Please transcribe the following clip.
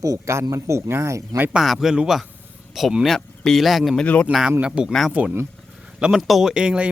ปลูกกันมันปลูกง่าย ไม้ป่าเพื่อนรู้ป่ะ ผมเนี่ยปีแรกเนี่ยไม่ได้รดน้ำนะปลูกหน้าฝน แล้วมันโตเองอะไร